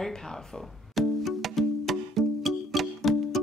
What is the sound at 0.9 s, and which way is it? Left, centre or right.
Music, centre.